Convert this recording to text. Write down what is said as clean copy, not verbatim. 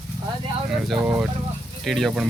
જો ટીડીઓ પણ.